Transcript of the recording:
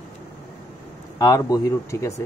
আর বহিরুট ঠিক আছে।